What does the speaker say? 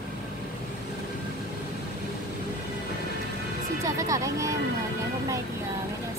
Xin chào tất cả các anh em, ngày hôm nay thì